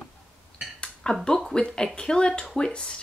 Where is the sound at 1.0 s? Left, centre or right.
Centre.